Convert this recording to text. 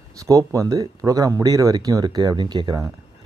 Scope வந்து program முடிகிற வரைக்கும் இருக்குது அப்படின்னு கேட்குறாங்க.